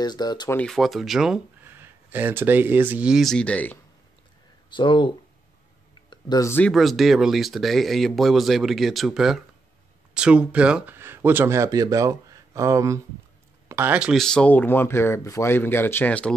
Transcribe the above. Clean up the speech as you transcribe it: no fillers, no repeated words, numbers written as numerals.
Is the 24th of June, and today is Yeezy Day. So the Zebras did release today, and your boy was able to get two pair, which I'm happy about. I actually sold one pair before I even got a chance to